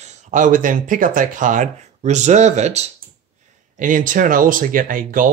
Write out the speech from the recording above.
I would then pick up that card, reserve it, and in turn I also get a gold.